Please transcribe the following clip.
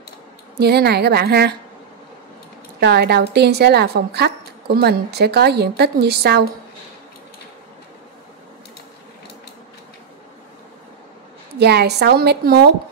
Như thế này các bạn ha. Rồi đầu tiên sẽ là phòng khách của mình sẽ có diện tích như sau. Dài 6,1 m.